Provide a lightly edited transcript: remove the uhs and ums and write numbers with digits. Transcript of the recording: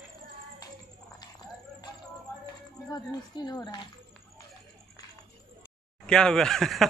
बहुत मुश्किल हो रहा है। क्या हुआ?